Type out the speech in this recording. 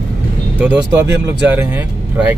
तो दोस्तों अभी हम लोग जा रहे हैं।